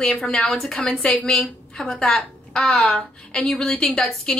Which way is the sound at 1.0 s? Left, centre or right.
Left.